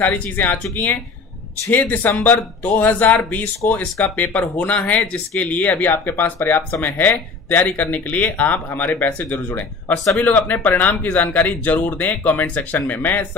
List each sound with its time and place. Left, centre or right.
0.0 s speech: left